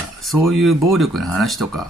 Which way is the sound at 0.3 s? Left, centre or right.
Centre.